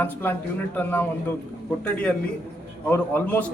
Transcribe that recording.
Transplant unit ಅನ್ನ ಒಂದು ಕೊಠಡಿಯಲ್ಲಿ ಅವರು ಆಲ್ಮೋಸ್ಟ್.